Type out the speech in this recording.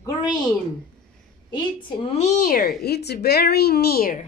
Green. It's near. It's very near.